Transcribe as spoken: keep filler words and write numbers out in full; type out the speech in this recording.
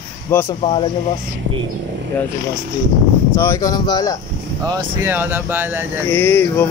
Boss, ang pangalan niyo, boss? Yan si Boss D. So, ikaw nang bahala. Oo, sige, ako na bahala dyan. Eh,